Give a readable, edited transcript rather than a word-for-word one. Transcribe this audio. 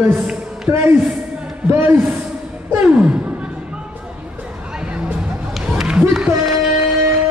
3, 2, 1. Vitor!